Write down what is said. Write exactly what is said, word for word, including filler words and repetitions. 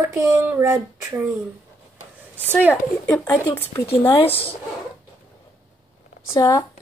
Working red train. So yeah, it, it, I think it's pretty nice. So.